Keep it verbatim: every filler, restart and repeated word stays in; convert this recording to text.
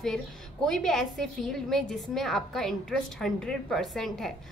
फिर कोई भी ऐसे फील्ड में जिसमें आपका interest hundred percent है।